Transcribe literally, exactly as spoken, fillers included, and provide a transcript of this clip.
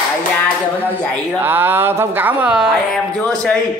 Đại gia cho mới nói vậy đó. À, thông cảm. Tại em chưa si.